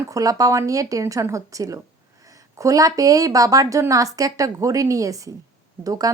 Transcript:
খোলা পাওয়া নিয়ে টেনশন হচ্ছিল। খোলা পেয়েই বাবার জন্য আজকে একটা ঘড়ি নিয়েছি। দোকান।